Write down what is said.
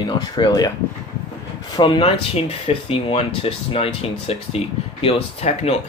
In Australia. From 1951 to 1960, he was